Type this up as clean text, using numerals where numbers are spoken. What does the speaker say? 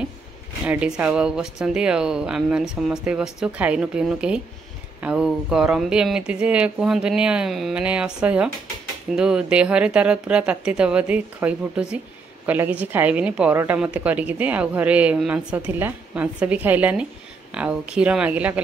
ଏଠି ସାହୁ ବାବୁ ବସିଛନ୍ତି ଆଉ ଆମେମାନେ ସମସ୍ତେ ବି ବସିଛୁ, ଖାଇନୁ ପିଇନୁ କେହି। ଆଉ ଗରମ ବି ଏମିତି ଯେ କୁହନ୍ତୁନି, ମାନେ ଅସହ୍ୟ। କିନ୍ତୁ ଦେହରେ ତାର ପୁରା ତାତି ତବତି ଖଇ ଫୁଟୁଛି। କହିଲା କିଛି ଖାଇବିନି, ପରଟା ମୋତେ କରିକି ଦେ। ଆଉ ଘରେ ମାଂସ ଥିଲା, ମାଂସ ବି ଖାଇଲାନି। ଆଉ କ୍ଷୀର ମାଗିଲା।